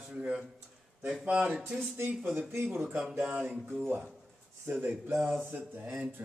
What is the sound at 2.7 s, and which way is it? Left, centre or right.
Speech, right.